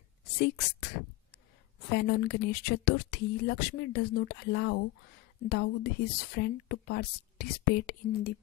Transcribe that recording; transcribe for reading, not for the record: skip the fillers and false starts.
Sixth, when on Ganesh Chaturthi, Lakshmi does not allow Daud, his friend, to participate in the